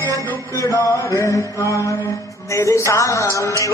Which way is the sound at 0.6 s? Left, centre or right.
Left.